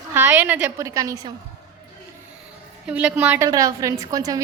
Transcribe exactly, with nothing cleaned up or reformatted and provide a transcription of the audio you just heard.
Hi అన్న చెప్పురి కనీసం. వీళ్ళకి మాటలు రావు ఫ్రెండ్స్ కొంచెం.